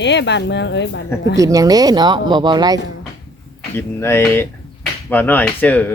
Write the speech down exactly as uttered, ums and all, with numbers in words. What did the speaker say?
บ้านเมืองเอ้ยบ้านเมือง กินหยังเด้เนาะบ่เบาไล่ กินไอ้ บ่น้อยซื้อ